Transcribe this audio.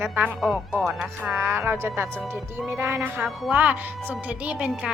กระตังออกก่อนนะคะ เราจะตัดทรงเท็ดดี้ไม่ได้นะคะ เพราะว่าทรงเท็ดดี้เป็นการ